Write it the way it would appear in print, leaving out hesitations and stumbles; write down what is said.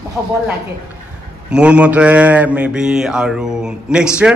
হ'ব লাগে? মোৰ মতে মে বি আৰু নেক্সট ইয়েৰ।